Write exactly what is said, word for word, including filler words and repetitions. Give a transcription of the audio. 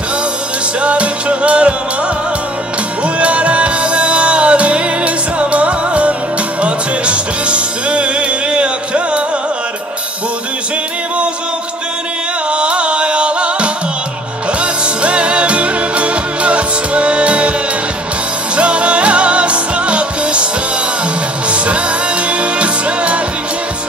Çaldı şarkılar aman, bu yaraya deva değil zaman. Ateş düştü yakar, bu düzeni bozuk dünya yalan. Ötme bülbül ötme, cana yazda kışta, sen yürüse herkes.